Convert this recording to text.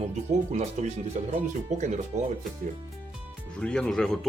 В духовку на 180 градусів, поки не розплавиться сир. Жульєн уже готовий.